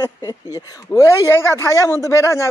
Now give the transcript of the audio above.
왜 얘가 다이아몬드 베라냐고.